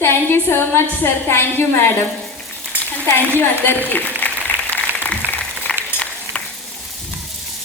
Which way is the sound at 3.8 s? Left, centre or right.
Left.